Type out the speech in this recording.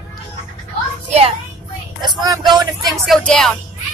Yeah, that's where I'm going if things go down.